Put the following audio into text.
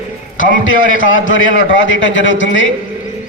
Committee వారి యొక్క ఆధ్వర్యంలో డ్రా తీయటం జరుగుతుంది.